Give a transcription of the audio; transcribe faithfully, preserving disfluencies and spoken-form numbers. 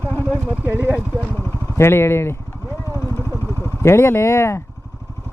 ಮತ್ತೆ ಎಳಿ ಅಂತ. ಹೇಳಿ ಹೇಳಿ ಹೇಳಿ, ಹೇಳಿಯಲೇ.